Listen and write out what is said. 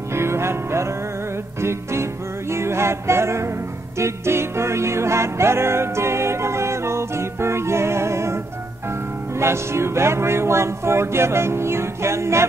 You had better dig deeper, you had better dig deeper, you had better dig a little deeper yet. Unless you've everyone forgiven, you can never.